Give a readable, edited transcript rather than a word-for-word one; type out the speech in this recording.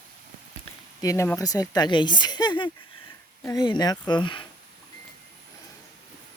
Di na makasalta, guys. Ay, nako.